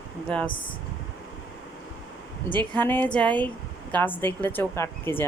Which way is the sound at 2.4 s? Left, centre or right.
Centre.